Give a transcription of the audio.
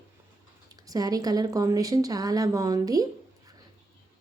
Sari colour combination చాలా బాగుంది.